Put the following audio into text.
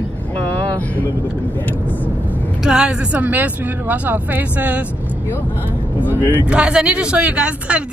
Oh. All over the dance. Guys, it's a mess. We need to wash our faces. Yo, It was a very good. Guys, I need to show you guys.